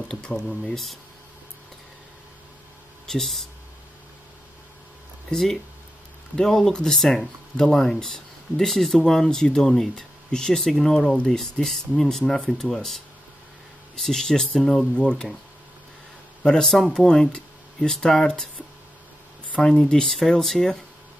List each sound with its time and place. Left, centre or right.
0.1 s speech: centre
3.1 s speech: centre
5.3 s speech: centre
15.0 s speech: centre
16.4 s speech: centre
19.7 s speech: centre